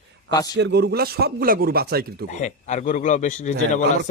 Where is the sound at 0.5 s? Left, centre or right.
Right.